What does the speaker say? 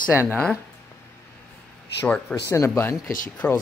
Senna, short for Cinnabun, because she curls